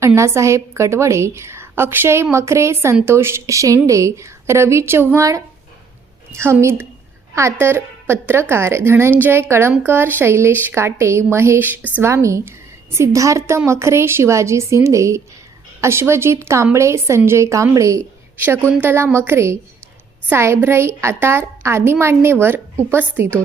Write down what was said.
अण्णासाहेब कटवडे, अक्षय मखरे, संतोष शेंडे, रवी चव्हाण, हमीद आतर पत्रकार, धनंजय कळमकर, शैलेश काटे, महेश स्वामी, सिद्धार्थ मखरे, शिवाजी शिंदे, अश्वजित कांबळे, संजय कांबळे, शकुंतला मखरे, साहेबराई आतार आदी मान्यवर उपस्थित होते.